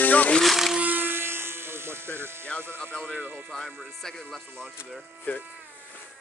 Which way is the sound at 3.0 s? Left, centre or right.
Right.